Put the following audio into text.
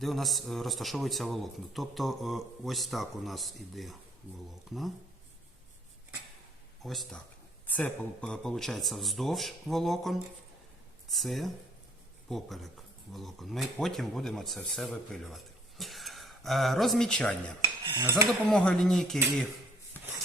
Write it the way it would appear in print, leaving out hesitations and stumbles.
Де у нас розташовується волокно. Тобто ось так у нас іде волокна. Ось так. Це виходить вздовж волокон, це поперек волокон. Ми потім будемо це все випилювати. Розмічання. За допомогою лінійки і